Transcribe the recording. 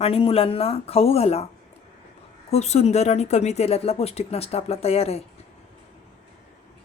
आणि मुलांना खाऊ घाला. खूप सुंदर आणि कमी तेलातला पौष्टिक नाश्ता आपला तयार आहे.